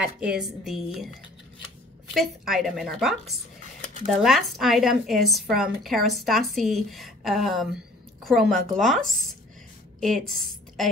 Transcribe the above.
That is the fifth item in our box. The last item is from Kérastase Chroma Gloss. It's